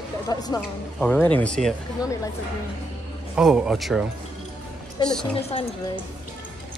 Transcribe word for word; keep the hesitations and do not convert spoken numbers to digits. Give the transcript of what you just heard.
It's not on. Oh, really? I didn't even see it. Because normally it lights are green. Oh, oh, true. And the cleaning sign is red.